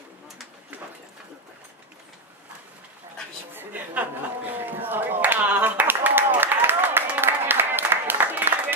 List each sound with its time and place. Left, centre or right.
3.5 s a woman's voice: right
4.6 s clapping: right